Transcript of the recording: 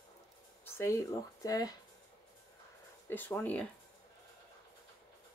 See, look there. This one here.